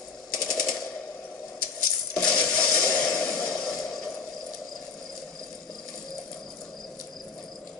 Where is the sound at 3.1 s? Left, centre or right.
Centre.